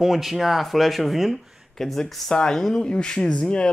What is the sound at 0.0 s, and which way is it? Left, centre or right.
Speech, centre.